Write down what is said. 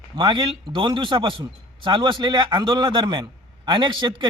मागील 2 दिवसापासून चालू असलेल्या आंदोलनादरम्यान अनेक शेतकरी.